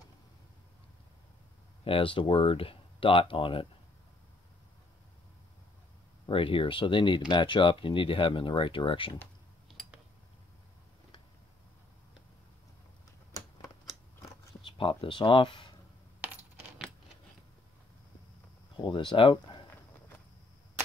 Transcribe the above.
has the word dot on it right here. So they need to match up. You need to have them in the right direction. Let's pop this off. Pull this out.